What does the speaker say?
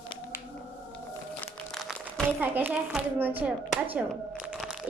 Neyse arkadaşlar, hadi bunu açalım.